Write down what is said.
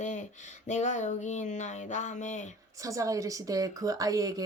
내가 여기 있나이다 하매. 사자가 이르시되 그 아이에게.